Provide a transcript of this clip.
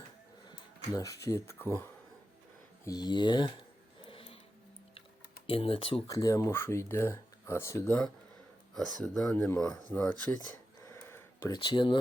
На щітку є. І на цю клему, що йде, а сюди нема. Значить, причина.